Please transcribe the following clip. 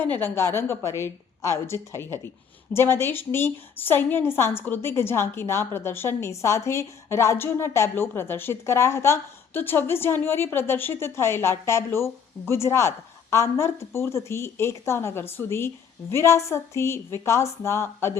અને રંગારંગ પરેડ આયોજિત થઈ હતી, જેમાં દેશની સૈન્ય અને સાંસ્કૃતિક ઝાંખીના પ્રદર્શનની સાથે રાજ્યોના ટેબ્લો પ્રદર્શિત કરાયા હતા. તો 26 જાન્યુઆરીએ પ્રદર્શિત થયેલા ટેબ્લો ગુજરાત આનર્તપુરથી એકતાનગર સુધી, વિરાસતથી વિકાસના.